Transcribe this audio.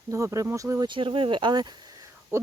Добре, можливо, червивий, але.